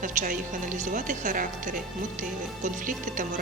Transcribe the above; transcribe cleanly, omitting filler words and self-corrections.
Навчає їх аналізувати характери, мотиви, конфлікти та моральні.